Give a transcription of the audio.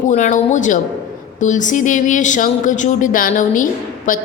પુરાણો મુજબ તુલસી દેવીએ શંખચૂડ દાનવની પત્ની.